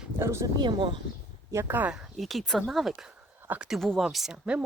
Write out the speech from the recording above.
Розуміємо, який це навик активувався, ми